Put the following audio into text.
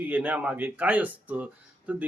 येण्यामागे काय असतं? तर.